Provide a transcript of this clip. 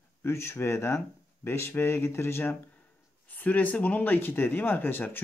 3V'den 5V'ye getireceğim. Süresi bunun da 2T değil mi arkadaşlar?